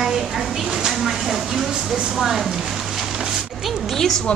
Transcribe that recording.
I think I might have used this one. I think these were